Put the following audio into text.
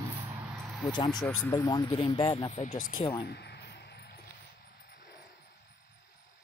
Which I'm sure if somebody wanted to get in bad enough, they'd just kill him.